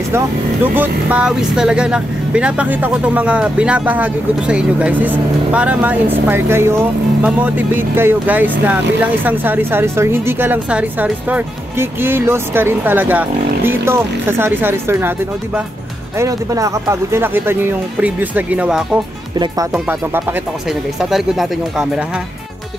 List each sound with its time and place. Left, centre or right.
0.7 s speech: centre
19.3 s speech: centre